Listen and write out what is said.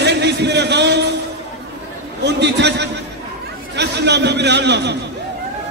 Handys bitte raus und die Taschenlampe bitte anmachen.